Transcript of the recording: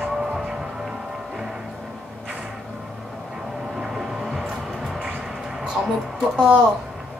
Kom op.